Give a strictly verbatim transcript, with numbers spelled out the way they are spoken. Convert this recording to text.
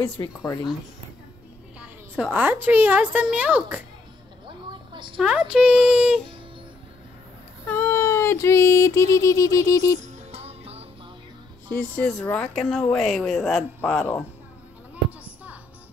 Is recording. So Audrey has the milk. Audrey! Audrey! Dee dee dee dee dee dee dee. She's just rocking away with that bottle.